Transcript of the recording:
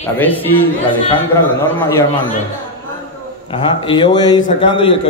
La Bessie, la Alejandra, la Norma y Armando. Ajá, y yo voy a ir sacando y el que